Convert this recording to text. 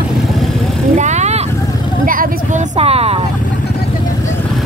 Enggak habis pulsa.